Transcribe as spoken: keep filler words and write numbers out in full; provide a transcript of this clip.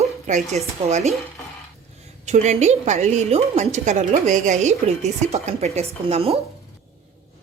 Fry చేసుకోవాలి. చూడండి, పల్లీలు మంచి కలర్లో వేగాయి. ఇప్పుడు తీసి పక్కన పెట్టేసుకుందాము.